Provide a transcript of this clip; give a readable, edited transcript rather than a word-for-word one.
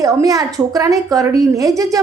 અમે આ છોકરાને કરડીને જ.